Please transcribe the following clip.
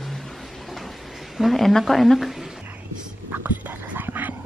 Wah, enak kok, enak. Guys, aku sudah selesai mandi.